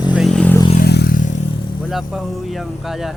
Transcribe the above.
22. Wala pa ho yung kaya.